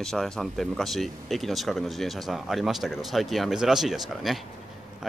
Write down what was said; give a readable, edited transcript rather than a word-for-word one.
車屋さんって昔駅の近くの自転車屋さんありましたけど、最近は珍しいですからね。はい。